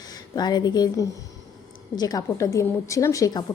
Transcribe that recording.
তো আর এদিকে যে কাপড়টা দিয়ে মুছছিলাম সেই কাপড়।